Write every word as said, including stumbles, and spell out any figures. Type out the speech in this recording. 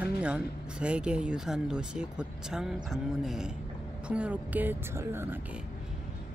삼 년 세계유산도시 고창 방문회 풍요롭게 찬란하게.